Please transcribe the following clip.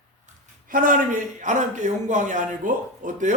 하나님께 영광이 아니고 어때요?